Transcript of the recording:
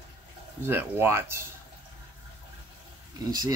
Is that watts? Can you see